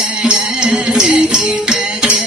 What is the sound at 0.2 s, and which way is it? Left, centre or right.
Music, centre.